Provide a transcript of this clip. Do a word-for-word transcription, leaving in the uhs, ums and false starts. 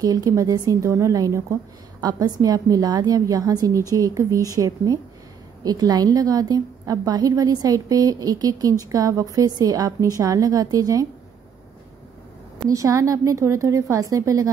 Scale की मदद से इन दोनों लाइनों को आपस में आप मिला दें। अब यहाँ से नीचे एक वी शेप में एक लाइन लगा दें। अब बाहर वाली साइड पे एक एक इंच का वक्फे से आप निशान लगाते जाएं। निशान आपने थोड़े थोड़े फासले पे लगा।